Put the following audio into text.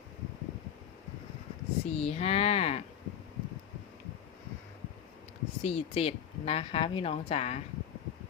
45 47นะคะ พี่น้องจ๋า